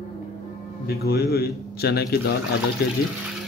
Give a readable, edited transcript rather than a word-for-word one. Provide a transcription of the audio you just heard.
भिगोई हुई चने की दाल आधा केजी।